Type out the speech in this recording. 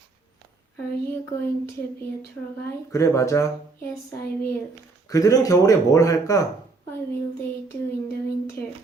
Are you going to be a tour guide? 그래, 맞아. Yes, I will. 그들은 겨울에 뭘 할까? What will they do in the winter?